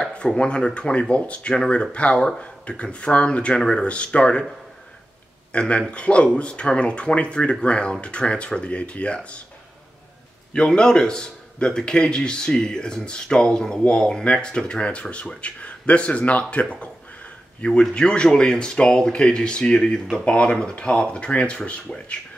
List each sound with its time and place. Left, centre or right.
0.0 s a man's voice: centre
5.5 s a man's voice: left
10.5 s a man's voice: centre